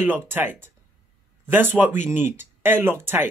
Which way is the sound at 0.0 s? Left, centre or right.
Right.